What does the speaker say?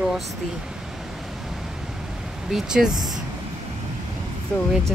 Across the beaches. So we're just